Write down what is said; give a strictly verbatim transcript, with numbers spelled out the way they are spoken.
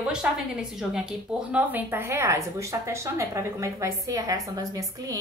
Eu vou estar vendendo esse joguinho aqui por noventa reais. Eu vou estar testando, né, pra ver como é que vai ser a reação das minhas clientes.